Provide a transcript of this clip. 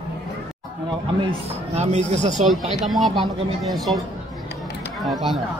Ano, amaze. Na-amaze ka sa salt. Pakita mo nga paano gamitin yung salt. Oh, paano?